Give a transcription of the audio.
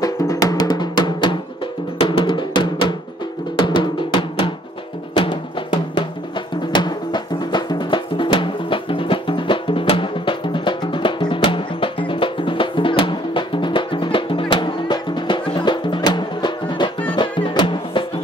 (no speech)